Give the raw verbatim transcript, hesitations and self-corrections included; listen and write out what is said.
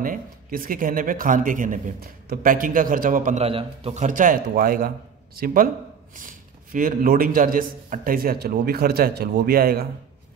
ने किसके कहने पे? खान के कहने पे। तो पैकिंग का खर्चा हुआ पंद्रह हज़ार, तो खर्चा है तो वो आएगा, सिंपल। फिर लोडिंग चार्जेस अट्ठाईस हज़ार, चलो वो भी खर्चा है, चलो वो भी आएगा।